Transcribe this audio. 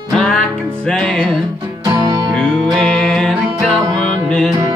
I can send to any government.